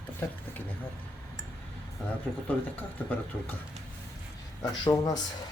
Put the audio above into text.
Пателька такий негарний. А на електрокотлові така температурка. А що в нас?